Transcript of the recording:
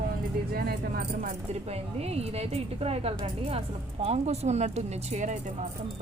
ఉంది డిజైన్ అయితే మాత్రం అదిరిపోయింది. ఇదైతే ఇటుకరాయి కలర్ అండి, అసలు పాంకుసు ఉన్నట్టుంది చీర అయితే మాత్రం.